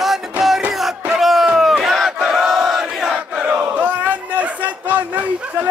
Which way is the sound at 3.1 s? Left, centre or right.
Centre.